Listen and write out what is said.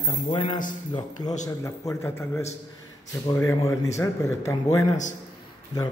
Están buenas, los closets, las puertas tal vez se podría modernizar, pero están buenas.